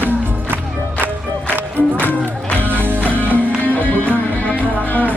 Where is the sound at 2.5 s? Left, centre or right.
Left.